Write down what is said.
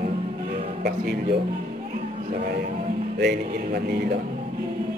Yung Pasilyo, saka yung Rainy in Manila.